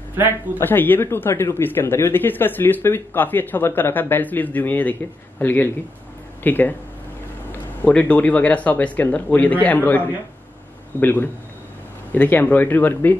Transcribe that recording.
Flat 230। अच्छा, ये भी 230 रुपीज़ के अंदर। और देखिए इसका स्लीव्स पे भी काफ़ी अच्छा वर्क कर रखा है, बेल स्लीव्स दी हुई है, ये देखिए हल्की हल्की, ठीक है। और ये डोरी वगैरह सब है इसके अंदर। और ये देखिए एम्ब्रॉयडरी, बिल्कुल ये देखिए एम्ब्रॉयडरी वर्क भी।